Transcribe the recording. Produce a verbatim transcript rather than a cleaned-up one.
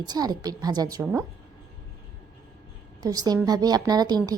দিচ্ছি আরেক পিঠ ভাজার জন্য। তো সেমভাবে আপনারা তিন থেকে।